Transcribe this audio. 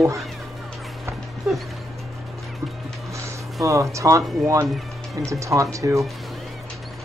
Oh, taunt 1 into taunt 2.